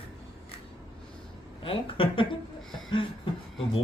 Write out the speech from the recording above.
응? 너.